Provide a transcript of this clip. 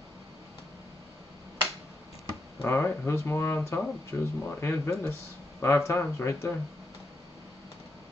All right, who's more on top? Juzmar and Venus. 5 times right there.